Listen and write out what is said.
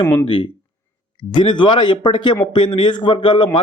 ఉంది. దీని ద్వారా ఇప్పటికే 38 నియోజకవర్గాల్లో.